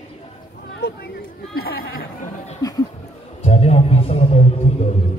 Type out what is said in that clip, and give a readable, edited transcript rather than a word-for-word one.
Jadi official atau itu?